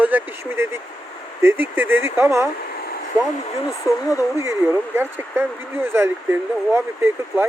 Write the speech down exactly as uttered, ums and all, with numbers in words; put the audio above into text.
Olacak iş mi dedik. Dedik de dedik ama şu an videonun sonuna doğru geliyorum. Gerçekten video özelliklerinde Huawei P kırk Lite.